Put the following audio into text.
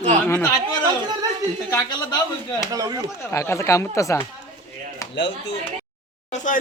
काकाला दाव. काकाचं कामच तसा. लव तू.